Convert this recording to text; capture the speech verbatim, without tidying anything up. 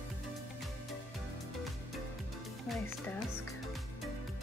Nice desk.